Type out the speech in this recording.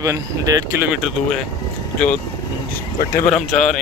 1.5 kilometre दूर है जो जिस भट्ठे पर हम जा रहे हैं।